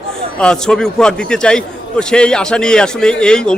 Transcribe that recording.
ছবি উপহার দিতে চাই। তো সেই আশা নিয়ে আসলে এই।